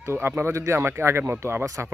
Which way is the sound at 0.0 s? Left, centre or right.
Right.